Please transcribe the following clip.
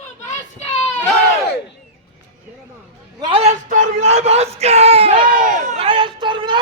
Royal star Vinay Bhaskar, royal star Vinay.